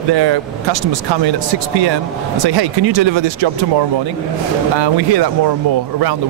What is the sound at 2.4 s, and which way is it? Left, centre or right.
Speech, right.